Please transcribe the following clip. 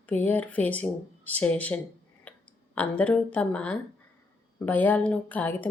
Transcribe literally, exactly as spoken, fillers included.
Fear facing session. అందరూ తమ భయాలను కాగితం.